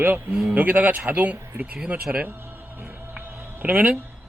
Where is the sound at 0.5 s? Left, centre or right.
Right.